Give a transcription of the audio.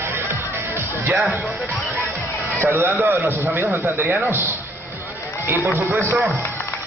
Ya saludando a nuestros amigos santandereanos y por supuesto.